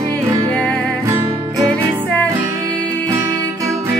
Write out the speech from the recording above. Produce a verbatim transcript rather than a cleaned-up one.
Dia. Ele sabe que eu